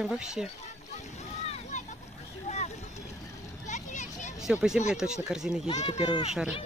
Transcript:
Вообще. Все, по земле точно корзина едет у первого шара.